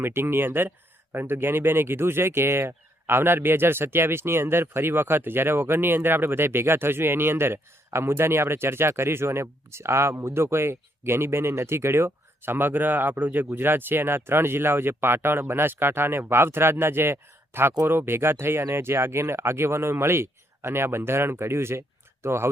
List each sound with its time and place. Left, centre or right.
0.0 s speech: right